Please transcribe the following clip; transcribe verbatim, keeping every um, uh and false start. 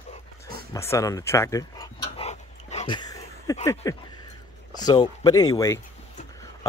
My son on the tractor. So, but anyway.